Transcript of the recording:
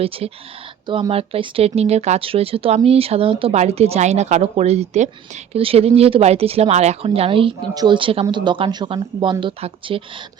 রয়েছে। তো আমার একটা স্ট্রেটনিংয়ের কাজ রয়েছে। তো আমি সাধারণত বাড়িতে যাই না কারো করে দিতে, কিন্তু সেদিন যেহেতু বাড়িতে ছিলাম, আর এখন জানোই চলছে কেমন, তো দোকান সোকান বন্ধ থাকছে। তো।